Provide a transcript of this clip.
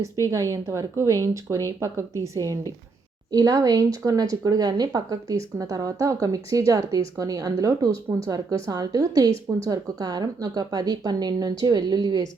క్రిస్పీగా అయ్యేంత వరకు వేయించుకొని పక్కకు తీసేయండి. ఇలా వేయించుకున్న చిక్కుడుకాయల్ని పక్కకు తీసుకున్న తర్వాత ఒక మిక్సీ జార్ తీసుకొని అందులో 2 స్పూన్స్ వరకు సాల్ట్, 3 స్పూన్స్ వరకు కారం, ఒక 10-12 నుంచి వెల్లుల్లి వేసుకొని.